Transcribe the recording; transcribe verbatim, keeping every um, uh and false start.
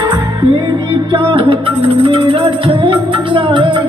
तेरी चाहत मेरा चैन चुराएगी।